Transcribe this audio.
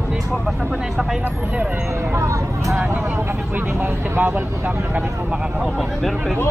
Hindi po, basta po naisakay na po sir, eh, hindi po kami pwedeng bawal po sa amin, kami po makakaupo. Pero pwede.